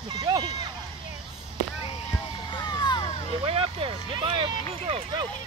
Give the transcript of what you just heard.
Go. Get way up there. Get by a blue girl. Go.